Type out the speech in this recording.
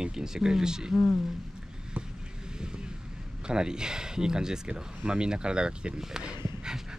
元気にしてくれるし、かなりいい感じですけど、まあみんな体が来てるみたいで。